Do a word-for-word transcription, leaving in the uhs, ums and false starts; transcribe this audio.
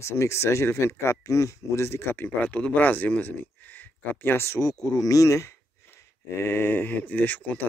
Nosso amigo Sérgio, ele vende capim, mudas de capim para todo o Brasil, meus amigos. Capim-açu, curumim, né? É, a gente deixa o contato.